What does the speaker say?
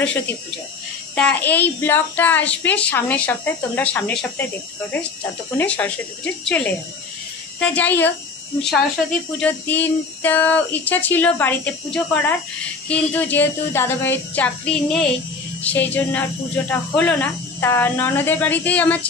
সরস্বতী পুজো। তা এই ব্লগটা আসবে সামনের সপ্তাহে, তোমরা সামনের সপ্তাহে দেখতে পাবে, ততক্ষণে সরস্বতী পুজো চলে যাবে। তা যাই হোক, সরস্বতী পুজোর দিন তো ইচ্ছা ছিল বাড়িতে পুজো করার, কিন্তু যেহেতু দাদাভাইয়ের চাকরি নেই সেই জন্য আর পুজোটা হলো না। তা ননদের বাড়িতেই আমার।